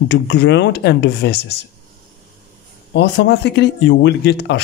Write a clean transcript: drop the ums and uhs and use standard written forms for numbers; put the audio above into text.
The ground and the VCC. Automatically you will get a